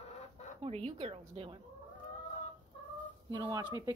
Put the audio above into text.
What are you girls doing? You gonna watch me pick?